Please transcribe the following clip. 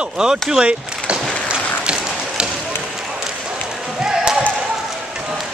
Oh, too late.